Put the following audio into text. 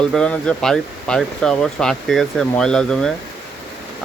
বেরোনোর যে পাইপটা অবশ্য আটকে গেছে ময়লা জমে।